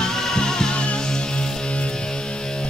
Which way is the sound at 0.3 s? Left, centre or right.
Left.